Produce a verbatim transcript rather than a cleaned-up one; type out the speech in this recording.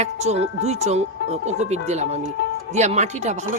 এক চোং দুই চোং কোকোপিট দিলাম আমি, দিয়া মাটিটা ভালো।